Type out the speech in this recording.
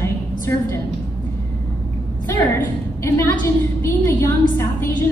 Served in. Third, imagine being a young South Asian